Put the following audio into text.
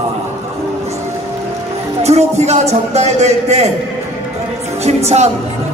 트로피가 전달될 때 힘찬